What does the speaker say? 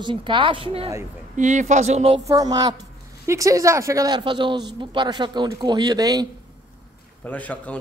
Encaixes, né? E fazer um novo formato. O que vocês acham, galera? Fazer uns para-chocão de corrida, hein? Para-chocão.